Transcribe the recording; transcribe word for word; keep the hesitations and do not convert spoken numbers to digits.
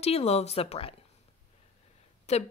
Loaves of bread. The